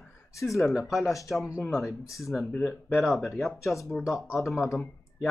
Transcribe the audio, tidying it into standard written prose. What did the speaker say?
Sizlerle paylaşacağım. Bunları sizlerle beraber yapacağız burada adım adım.